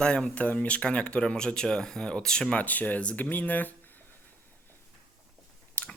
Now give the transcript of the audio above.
Te mieszkania, które możecie otrzymać z gminy.